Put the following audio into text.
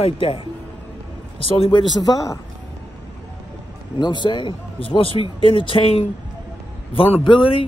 Like that. It's the only way to survive. You know what I'm saying? Because once we entertain vulnerability,